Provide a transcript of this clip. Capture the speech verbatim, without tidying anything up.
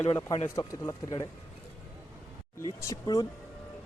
Final stop तिथं लागतात गाड्या. आपली चिपळूण.